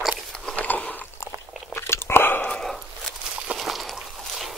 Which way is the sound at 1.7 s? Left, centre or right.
Left.